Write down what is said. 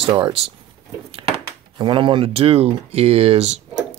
Starts. And what I'm going to do is